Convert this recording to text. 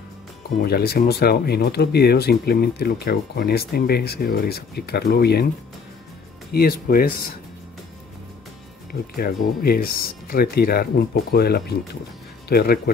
Como ya les he mostrado en otros videos, simplemente lo que hago con este embellecedor es aplicarlo bien y después lo que hago es retirar un poco de la pintura. Entonces recuerden.